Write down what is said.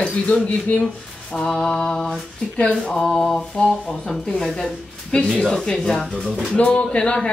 We don't give him chicken or pork or something like that. Fish is okay, yeah. No, don't give No, cannot have.